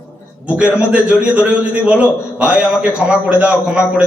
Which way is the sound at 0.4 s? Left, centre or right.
Centre.